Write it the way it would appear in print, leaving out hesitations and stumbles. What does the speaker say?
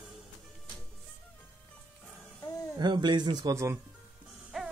Blazing Squad's on.